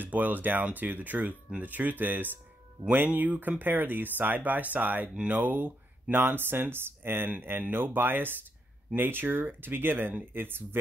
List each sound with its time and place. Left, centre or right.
0.0 s speech: right
5.0 s speech: centre
5.4 s speech: right